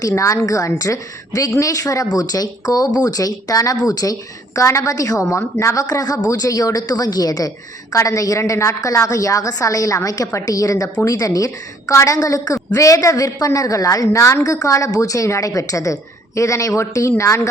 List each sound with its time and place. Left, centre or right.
0.1 s a woman's voice: left